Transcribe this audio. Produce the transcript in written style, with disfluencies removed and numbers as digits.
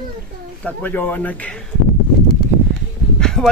Taqpach wawanak.